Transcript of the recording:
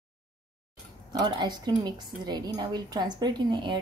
Our ice cream mix is ready. Now we'll transfer it in an air.